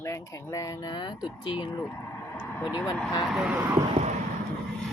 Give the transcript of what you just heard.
แรงแข็งแรงนะตรุษจีนลูก วันนี้วันพระด้วยลูก